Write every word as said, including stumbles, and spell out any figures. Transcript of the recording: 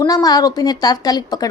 ગુનામાં આરોપીને તાત્કાલિક પકડ.